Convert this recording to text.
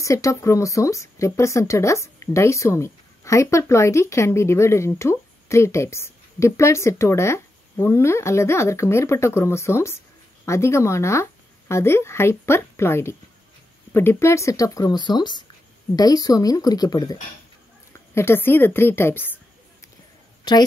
Set of chromosomes represented as disomy. Hyperploidy can be divided into three types. Diploid செட்டோட ஒன்று அல்லது அதற்கு மேற்பட்ட குரோமோசோம்ஸ் அதிகமானா அது ஹைப்பர்ப்ளாய்டி. இப்போ diploid set of chromosomes டைசோமின்னு குறிக்கப்படுது. Let us see the three types.